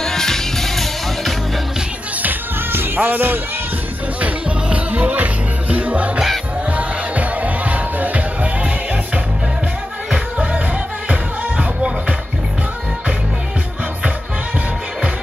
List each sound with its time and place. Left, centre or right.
0.0 s music: centre
2.2 s music: right
4.2 s music: right